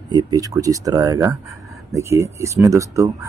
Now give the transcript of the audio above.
ये पेज कुछ इस तरह आएगा। देखिए इसमें दोस्तों।